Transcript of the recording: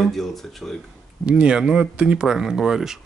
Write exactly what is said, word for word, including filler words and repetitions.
Отделаться от человека. Не, ну это ты неправильно говоришь.